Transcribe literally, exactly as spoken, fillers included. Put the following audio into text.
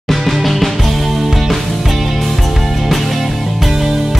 (no speech)